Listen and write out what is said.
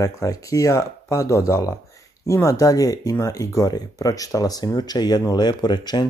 Rekla je Kija, pa dodala: Ima dalje, ima i gore. Pročitala sam juče jednu lepu rečenicu.